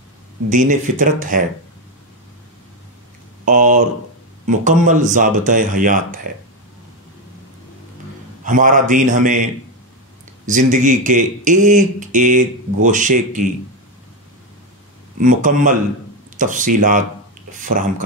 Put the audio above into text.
दीन फितरत है और मुकम्मल ज़ाब्ता हयात है। हमारा दीन हमें ज़िंदगी के एक एक गोशे की मुकम्मल तफसीलात फ़राहम।